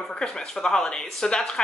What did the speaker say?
For Christmas, for the holidays. So that's kind